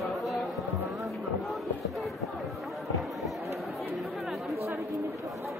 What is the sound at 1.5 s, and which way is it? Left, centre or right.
Speech, centre.